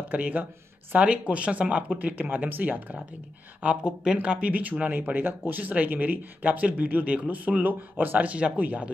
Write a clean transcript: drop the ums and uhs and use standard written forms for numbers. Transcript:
करिएगा, सारे क्वेश्चंस हम आपको ट्रिक के माध्यम से याद करा देंगे, आपको पेन कॉपी भी छूना नहीं पड़ेगा। कोशिश रहेगी मेरी कि आप सिर्फ वीडियो देख लो, सुन लो और सारी चीज़ आपको याद हो।